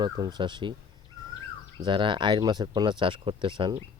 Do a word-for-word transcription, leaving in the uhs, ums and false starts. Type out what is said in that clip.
পুরাতন চাষি যারা আইড় মাছের পোনা চাষ করতে চান।